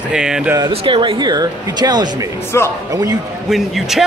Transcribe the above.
And this guy right here, he challenged me. What's up? And when you challenge